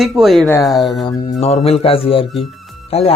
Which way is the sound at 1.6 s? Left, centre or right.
Left.